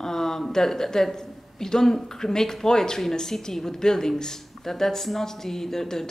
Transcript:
That you don't make poetry in a city with buildings. That's not the